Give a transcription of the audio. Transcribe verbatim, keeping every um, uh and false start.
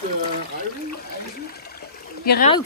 Je ruikt.